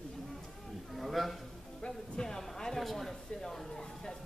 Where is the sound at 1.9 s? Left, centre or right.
Centre.